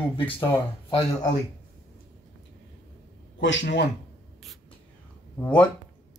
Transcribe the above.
Big star, Faisal Ali. Question 1. What